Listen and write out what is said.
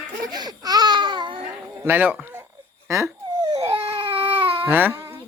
อะไรลูก ฮะ ฮะ